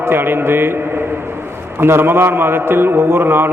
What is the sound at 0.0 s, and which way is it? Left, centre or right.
Speech, right.